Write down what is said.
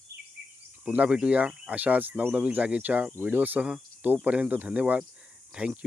पुन्हा भेटूया अशाच नवनवीन जागेच्या व्हिडिओसह. तोपर्यंत धन्यवाद. Thank you.